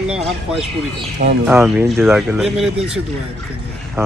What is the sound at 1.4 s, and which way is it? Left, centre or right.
Speech, centre.